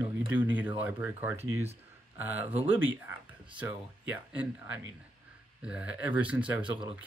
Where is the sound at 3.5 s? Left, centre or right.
Centre.